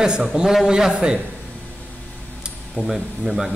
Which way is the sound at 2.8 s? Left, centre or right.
Centre.